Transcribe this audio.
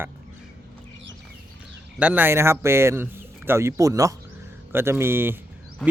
ด้านในนะครับเป็นเก่าญี่ปุ่นเนาะ ก็จะมี